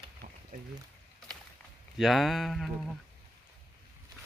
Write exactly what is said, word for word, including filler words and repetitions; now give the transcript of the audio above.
Ya.